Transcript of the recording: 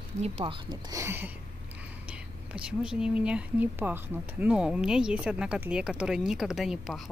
Не пахнет. Почему же они у меня не пахнут? Но у меня есть одна каттлея, которая никогда не пахла.